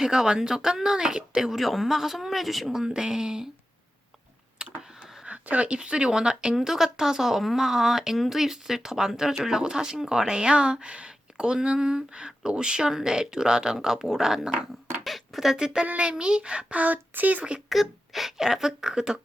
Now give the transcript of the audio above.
제가 완전 갓난애기 때 우리 엄마가 선물해주신 건데 제가 입술이 워낙 앵두 같아서 엄마가 앵두 입술 더 만들어주려고 사신 거래요. 이거는 로션 레드라던가 뭐라나. 부잣집 딸내미 파우치 소개 끝. 여러분 구독.